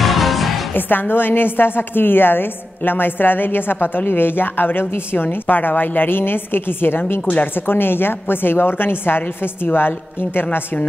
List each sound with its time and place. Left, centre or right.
0.0 s music: centre
0.7 s a woman's voice: left